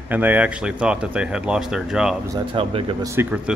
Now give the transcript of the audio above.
And they actually thought that they had lost their jobs. That's how big of a secret this